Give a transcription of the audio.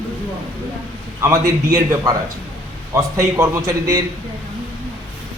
আমাদের ডিএর ব্যাপার আছে, অস্থায়ী কর্মচারীদের।